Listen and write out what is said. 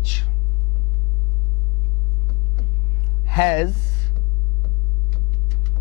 Has.